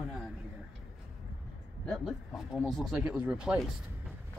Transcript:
On here. That lift pump almost looks like it was replaced.